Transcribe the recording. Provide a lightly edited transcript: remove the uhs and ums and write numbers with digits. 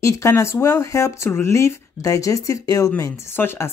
It can as well help to relieve digestive ailments such as